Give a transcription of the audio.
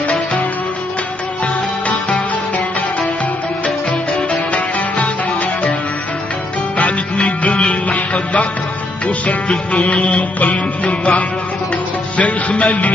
بعدتني باللحظة وصرت فوق الفضاء شيخ مالي.